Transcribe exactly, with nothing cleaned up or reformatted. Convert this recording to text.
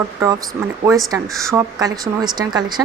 Tops, মানে western সব collection, western collection.